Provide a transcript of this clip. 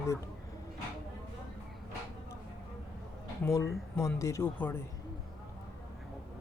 মূল মন্দির উপরে।